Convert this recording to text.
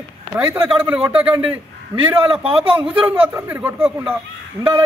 రైతుల కడుపులు కొట్టకండి. మీరు అలా పాపం ఉదురు మాత్రం మీరు కొట్టుకోకుండా ఉండాలి.